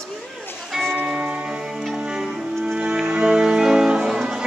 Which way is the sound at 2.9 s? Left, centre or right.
Centre.